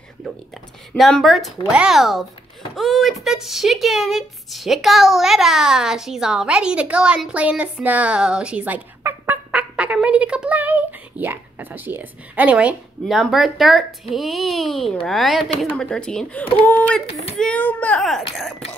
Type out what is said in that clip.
We don't need that. Number 12. Ooh, it's the chicken. It's Chickaletta. She's all ready to go out and play in the snow. She's like, bark, bark, bark, bark, I'm ready to go play. Yeah, that's how she is. Anyway, number 13, right? I think it's number 13. Ooh, it's Zuma. I gotta pull